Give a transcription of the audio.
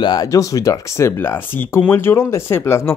Hola, yo soy Dark Zeblas y como el llorón de Zeblas no